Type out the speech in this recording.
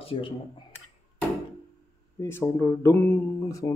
வச்சிடணும். Sound டும்னு sound.